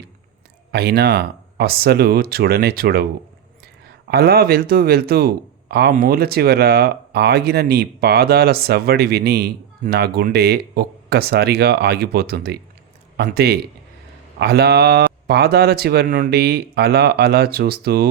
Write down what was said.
అయినా అస్సలు చూడనే చూడవు. అలా వెళ్తూ వెళ్తూ ఆ మూల చివర ఆగిన నీ పాదాల సవ్వడి విని నా గుండె ఒక్కసారిగా ఆగిపోతుంది. అంతే, అలా పాదాల చివరి నుండి అలా అలా చూస్తూ.